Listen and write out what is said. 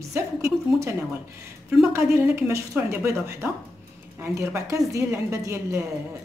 بزاف وكيكون في المتناول. في المقادير هنا كما شفتوا عندي بيضة وحده، عندي ربع كاس ديال العنبه ديال.